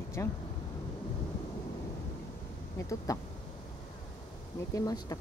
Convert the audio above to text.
ちゃん。寝とった。寝てました。